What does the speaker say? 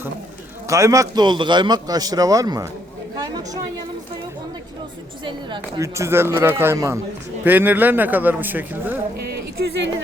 Kaymak da oldu. Kaymak kaç lira var mı? Kaymak şu an yanımızda yok. Onun da kilosu 350 lira. 350 lira kaymağın. Peynirler ne kadar bu şekilde? 250.